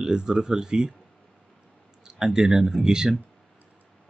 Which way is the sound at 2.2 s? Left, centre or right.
Centre.